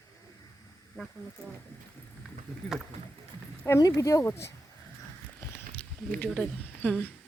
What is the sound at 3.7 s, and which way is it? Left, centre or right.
Speech, left.